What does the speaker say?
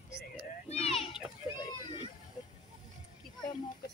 Kita mau ke.